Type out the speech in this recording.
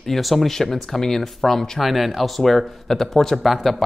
So many shipments coming in from China and elsewhere that the ports are backed up by